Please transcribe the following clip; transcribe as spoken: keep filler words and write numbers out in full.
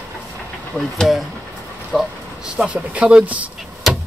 We've uh, got stuff in the cupboards.